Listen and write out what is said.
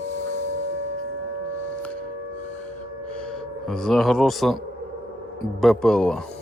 Загроза БПЛА.